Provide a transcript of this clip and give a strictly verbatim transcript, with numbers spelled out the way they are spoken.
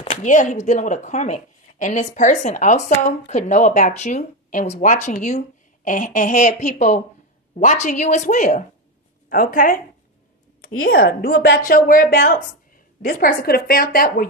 Yeah, he was dealing with a karmic. And this person also could know about you and was watching you and, and had people watching you as well. Okay? Yeah, knew about your whereabouts. This person could have found out where